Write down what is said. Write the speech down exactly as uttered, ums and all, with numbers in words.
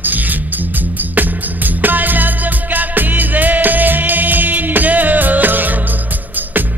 My love don't come easy, no.